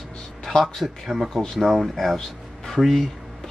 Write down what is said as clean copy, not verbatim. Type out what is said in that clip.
Toxic chemicals known as pre